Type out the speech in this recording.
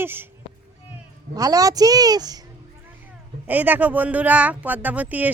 ভালো আছিস? এই দেখো বন্ধুরা, পদ্মাবতী।